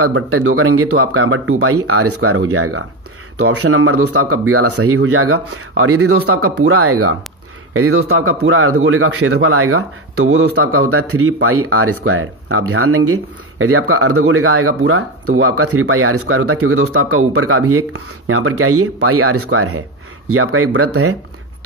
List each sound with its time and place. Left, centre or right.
0.0 s speech: right